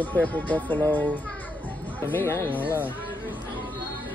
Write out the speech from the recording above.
Pepper buffalo. For me, I ain't gonna lie.